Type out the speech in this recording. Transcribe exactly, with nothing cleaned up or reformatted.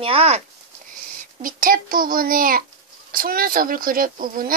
밑에 부분에 속눈썹을 그릴 부분은.